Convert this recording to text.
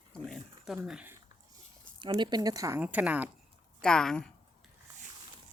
ต้นนี้ อันนี้เป็นกระถางขนาดกลาง